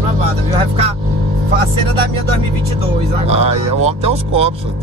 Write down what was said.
Aprovada, viu? Vai ficar faceira da minha 2022 agora. Aí, o homem tem uns copos.